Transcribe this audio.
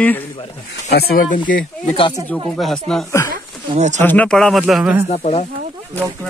हर्षवर्धन के विकास जोकों पे हंसना हमें अच्छा हंसना पड़ा, मतलब हमें हंसना पड़ा।